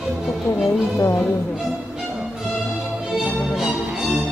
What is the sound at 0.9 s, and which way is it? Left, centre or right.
Speech, left.